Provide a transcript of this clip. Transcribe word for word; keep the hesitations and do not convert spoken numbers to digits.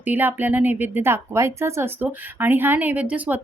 तिला आपल्याला नैवेद्य दाखवायचाच असतो आणि हा नैवेद्य स्वतः.